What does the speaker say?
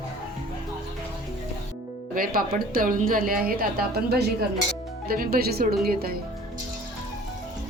सगळे पापड तळून झाले आहेत. आता आपण भजी करणार. आता मी भजी सोडून घेत आहे.